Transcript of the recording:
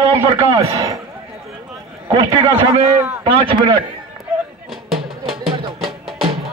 ओम प्रकाश। कुश्ती का समय 5 मिनट।